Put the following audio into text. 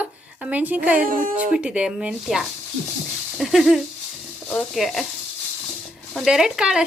ಆ ಮೆಣಸಿನ್ಕಾಯಲ್ಲಿ ಮುಚ್ಚಿಬಿಟ್ಟಿದೆ ಮೆಂತ್ಯ. ಓಕೆ, ಒಂದೆರಡು ಕಾಳು.